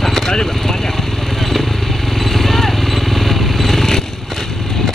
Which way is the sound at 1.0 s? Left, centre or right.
Centre.